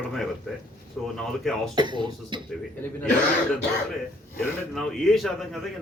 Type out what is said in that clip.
ಕಡಿಮೆ ಇರುತ್ತೆ. ಸೊ ನಾವು ಅದಕ್ಕೆ ಆಸ್ಟಿಯೋಪೋರೋಸಿಸ್ ಅಂತೀವಿ. ಎರಡನೇದು ಅಂತಂದ್ರೆ, ಎರಡನೇದು ನಾವು ಏಜ್ ಆದಂಗೆ ಆದಂಗೆ.